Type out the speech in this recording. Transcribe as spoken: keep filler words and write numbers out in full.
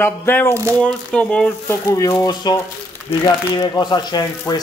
Davvero molto molto curioso di capire cosa c'è in questo.